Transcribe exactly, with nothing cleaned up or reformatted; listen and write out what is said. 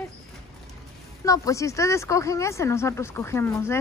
No, pues si ustedes cogen ese, nosotros cogemos ese.